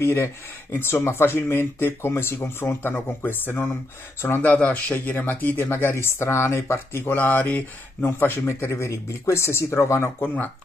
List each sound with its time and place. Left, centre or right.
0.0 s speech: left
7.2 s speech: left